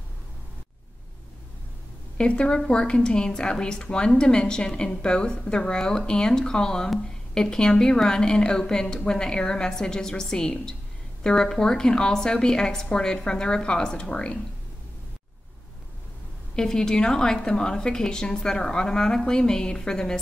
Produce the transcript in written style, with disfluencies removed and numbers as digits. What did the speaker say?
If the report contains at least one dimension in both the row and column, it can be run and opened when the error message is received. The report can also be exported from the repository. If you do not like the modifications that are automatically made for the